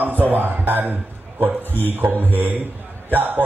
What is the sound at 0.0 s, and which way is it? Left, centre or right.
A man's voice, right.